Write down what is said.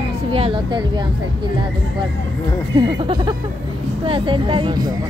Subí al hotel, habíamos alquilado un cuarto. Estuve sentadito.